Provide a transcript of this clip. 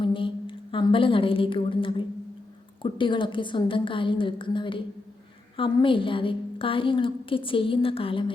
മുന്നേ അമ്പലനടയിലേക്ക് ഓടുന്നവൾ. കുട്ടികളൊക്കെ സ്വന്തം കാലിൽ നിൽക്കുന്നവരെ, അമ്മയില്ലാതെ കാര്യങ്ങളൊക്കെ ചെയ്യുന്ന കാലം.